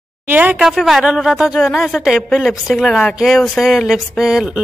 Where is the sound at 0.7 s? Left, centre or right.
Centre.